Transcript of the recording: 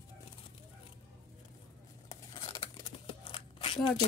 Bagay.